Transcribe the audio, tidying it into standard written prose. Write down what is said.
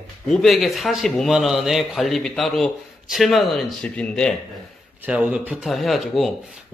500에 45만 원에 관리비 따로 7만 원인 집인데 제가 오늘 부탁해가지고.